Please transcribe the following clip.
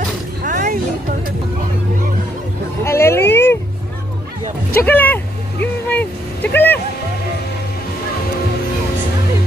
Ay, mijo. Aleli. Chócala. Give me five. Chócala.